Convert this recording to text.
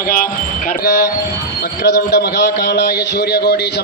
கர்க வக்ரதுண்ட மகாகாலாய சூரியகோடி.